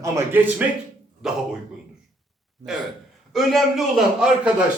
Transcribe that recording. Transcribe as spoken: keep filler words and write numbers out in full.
Ama geçmek daha uygundur. Evet. Önemli olan arkadaşlar.